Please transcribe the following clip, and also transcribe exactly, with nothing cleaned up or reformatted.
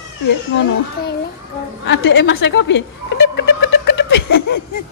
Piye ngono? Adike Mas Eko piye? Kedip kedip kedip kedip.